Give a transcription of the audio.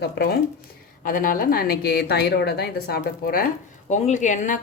அப்புறம். அதனால் நான் இன்றைக்கி தயிரோடு தான் இதை சாப்பிட போகிறேன். உங்களுக்கு என்ன